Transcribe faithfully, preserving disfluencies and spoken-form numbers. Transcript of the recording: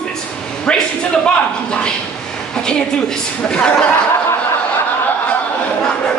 Race you to the bottom. I'm dying. I can't do this.